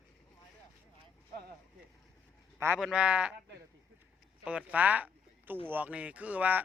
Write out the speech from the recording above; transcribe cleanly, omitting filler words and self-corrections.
ป๋าเพิ่นว่า เปิดฝาตู้ออกนี่คือว่า